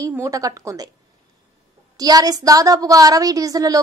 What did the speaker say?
మూటకట్టుకుంది. TRS దాదాపుగా 60 డివిజన్లలో.